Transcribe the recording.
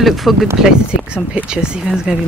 Look for a good place to take some pictures. Steven's going to be